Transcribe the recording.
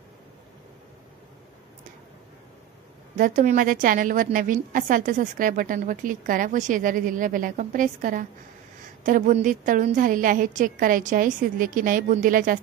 जर तुम्ही माझ्या चॅनलवर नवीन असाल तर सबस्क्राईब बटनवर क्लिक करा व शेजारी दिलेला bell icon press करा. तर बुंदी तळून झालेली आहे, चेक करायची आहे शिजले की नाही. बुंदीला जास्त